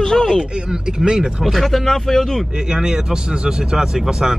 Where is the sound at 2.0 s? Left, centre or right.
Centre.